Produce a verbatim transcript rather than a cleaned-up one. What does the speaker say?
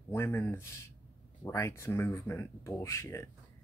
women's rights movement bullshit.